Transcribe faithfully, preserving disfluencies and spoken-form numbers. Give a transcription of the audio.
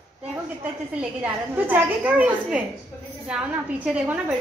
देखो कितने अच्छे से लेके जा रहा है। तो जाके कहाँ है उसमें? जाओ ना पीछे देखो ना।